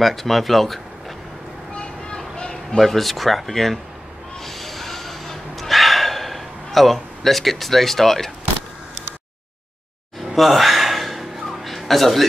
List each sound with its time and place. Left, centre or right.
0.0 s speech: centre
1.7 s vehicle: left
2.1 s a sound: centre
2.8 s speech: centre
4.5 s snort: centre
10.3 s gasp: centre